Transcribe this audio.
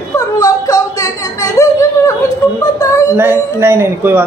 पर वो आप कब देंगे नहीं देंगे मेरा मुझको पता ही नहीं। नहीं नहीं नहीं, कोई बात।